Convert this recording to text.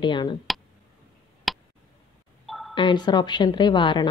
ആണ്. Answer option 3 Varanam.